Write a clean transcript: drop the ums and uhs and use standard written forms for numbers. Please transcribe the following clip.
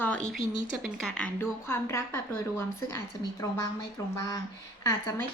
ก็ EP นี้จะเป็นการอ่านดวงความรักแบบโดยรวม ซึ่งอาจจะมีตรงบ้างไม่ตรงบ้าง อาจจะไม่